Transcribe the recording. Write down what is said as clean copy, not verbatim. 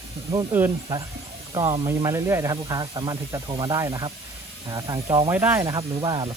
รุ่นอื่นนะก็มีมาเรื่อยๆนะครับ ลูกค้าสามารถที่จะโทรมาได้นะครับ สั่งจองไว้ได้นะครับ หรือว่า